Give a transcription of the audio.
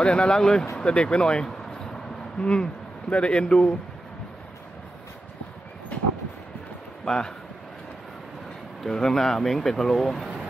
เนี่ยน่ารักเลยแต่เด็กไปหน่อย ได้แต่เอ็นดู มา เจอข้างหน้าเม้งเป็ดพะโล้